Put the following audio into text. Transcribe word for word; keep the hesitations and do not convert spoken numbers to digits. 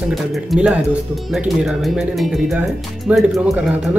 का टैबलेट मिला है दोस्तों, ना कि मेरा, भाई मैंने नहीं खरीदा है, मैं डिप्लोमा कर रहा था ना।